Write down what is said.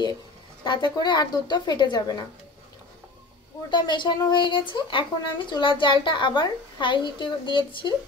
তাতে করে আর দুধটা ফেটে যাবে না। গুড়টা মেশানো হয়ে গেছে। এখন আমি চুলার জালটা আবার হাই হিটে দিয়েছি।